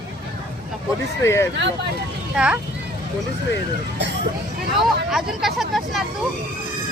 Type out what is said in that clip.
कोणीच नाही आहे. हा. कोणीच नाही आहे. पिलू, अजून कशात बसणार तू?